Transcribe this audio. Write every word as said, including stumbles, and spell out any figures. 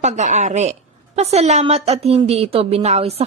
Pag-aari. Pasalamat at hindi ito binawi sa